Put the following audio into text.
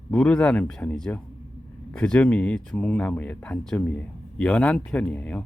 무르다는 편이죠. 그 점이 주목나무의 단점이에요. 연한 편이에요.